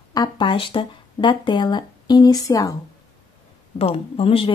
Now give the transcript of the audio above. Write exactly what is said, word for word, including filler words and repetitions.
a pasta da tela inicial. Bom, vamos ver.